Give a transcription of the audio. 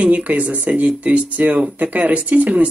Никой засадить. То есть такая растительность.